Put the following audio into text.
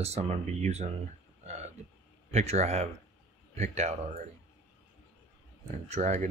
This I'm going to be using the picture I have picked out already. And drag it.